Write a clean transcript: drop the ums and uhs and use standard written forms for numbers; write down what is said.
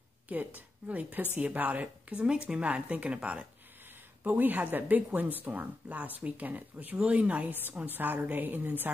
get really pissy about it because it makes me mad thinking about it. But we had that big windstorm last weekend. It was really nice on Saturday, and then Saturday.